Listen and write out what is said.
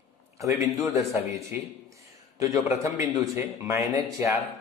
હવે બિંદુઓ દર્શાવીએ છીએ. તો જો પ્રથમ બિંદુ છે -4.